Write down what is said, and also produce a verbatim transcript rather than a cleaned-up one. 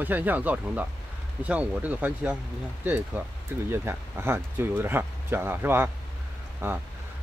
现象造成的？你像我这个番茄啊，你看这一颗这个叶片啊，就有点卷了，是吧？啊。